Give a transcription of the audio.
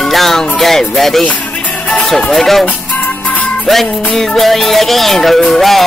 Along, get ready to wiggle. When you really can go.